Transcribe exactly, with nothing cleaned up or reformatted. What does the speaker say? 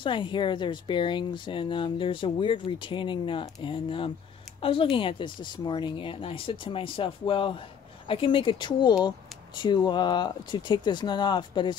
Side here, there's bearings, and um, there's a weird retaining nut, and um, I was looking at this this morning, and I said to myself, well, I can make a tool to uh, to take this nut off, but it's